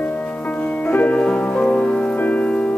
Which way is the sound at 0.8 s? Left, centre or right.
Left.